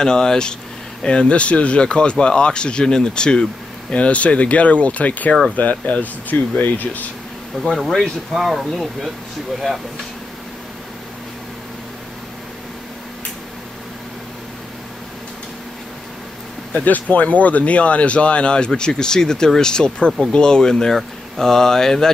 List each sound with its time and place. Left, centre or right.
0.0 s speech: centre
3.9 s speech: left
7.5 s speech: left
8.3 s speech: centre
16.8 s speech: left; by 22.1 s centre